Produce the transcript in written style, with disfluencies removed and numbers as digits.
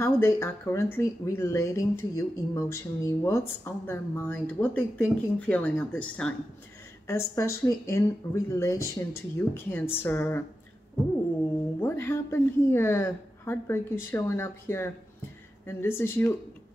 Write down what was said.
How they are currently relating to you emotionally, what's on their mind, what they're thinking, feeling at this time, especially in relation to you, Cancer. Ooh, what happened here? Heartbreak is showing up here. And this is you.